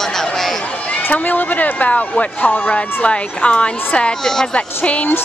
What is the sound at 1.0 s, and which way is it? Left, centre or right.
Speech, left.